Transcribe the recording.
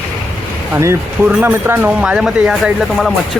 आणि पूर्ण मित्रांनो, माझ्या मते या साईडला तुम्हाला मच्छी.